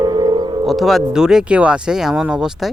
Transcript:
অথবা দূরে কেউ আছে এমন অবস্থায়।